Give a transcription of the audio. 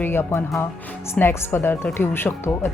आपण हा स्नॅक्स पदार्थ ठेवू शकतो.